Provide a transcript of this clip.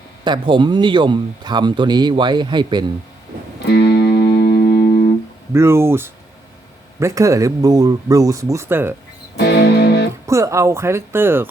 แต่ผมนิยมทำตัวนี้ไว้ให้เป็น Blues Breaker หรือ Blues Booster เพื่อเอา character.